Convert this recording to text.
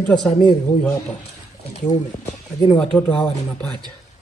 Naitwa Samiri huyu hapa kwa kiume, lakini watoto hawa ni mapacha.